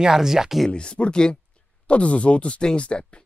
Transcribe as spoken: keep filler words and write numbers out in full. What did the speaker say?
De Aquiles, porque todos os outros têm step.